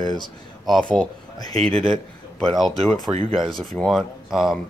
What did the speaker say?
Is awful. I hated it, but I'll do it for you guys if you want.